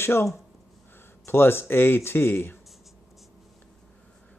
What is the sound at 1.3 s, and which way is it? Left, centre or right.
Speech, left.